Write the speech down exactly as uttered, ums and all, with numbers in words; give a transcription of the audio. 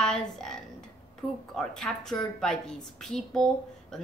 And Pook are captured by these people, but